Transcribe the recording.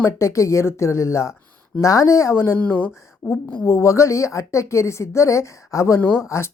ಮಟ್ಟಕ್ಕೆ ಏರುತ್ತಿರಲಿಲ್ಲ. ನಾನೇ ಅವನನ್ನು ಹೊಗಳಿ ಅಟ್ಟಕ್ಕೇರಿಸಿದ್ದರೆ ಅವನು.